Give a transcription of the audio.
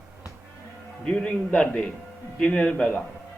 During the day, দিনের বেলা।